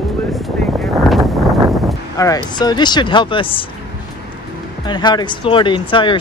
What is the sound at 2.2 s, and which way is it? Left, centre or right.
Speech, centre.